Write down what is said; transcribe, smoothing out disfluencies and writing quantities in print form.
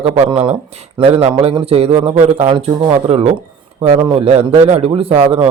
പറഞ്ഞാണ്. എന്നാലും നമ്മളിങ്ങനെ ചെയ്തു വന്നപ്പോൾ അവർ കാണിച്ചു എന്ന് മാത്രമേ ഉള്ളൂ, വേറൊന്നുമില്ല. എന്തായാലും അടിപൊളി സാധനമാണ്.